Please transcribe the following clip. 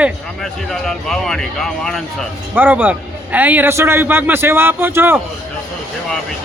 રમેશ હીરાલાલ ભાવાણી, ગામ આણંદસર. બરોબર. અહીં રસોડા વિભાગમાં સેવા આપો છો? રસોઈ સેવા આપી.